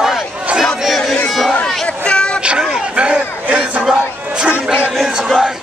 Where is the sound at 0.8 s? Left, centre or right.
Centre.